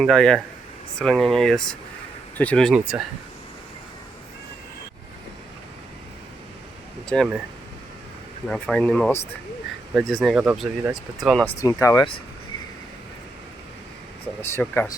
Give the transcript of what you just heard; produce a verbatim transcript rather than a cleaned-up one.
Daje schronienie, jest czuć różnicę. Idziemy na fajny most. Będzie z niego dobrze widać Petronas Twin Towers. Zaraz się okaże.